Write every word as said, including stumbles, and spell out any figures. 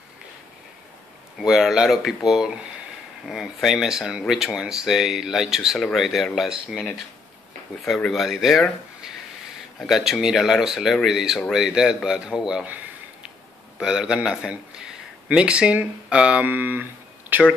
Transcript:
Where a lot of people, uh, famous and rich ones, they like to celebrate their last minute with everybody there. I got to meet a lot of celebrities already dead, but oh well, better than nothing. Mixing um, turkey.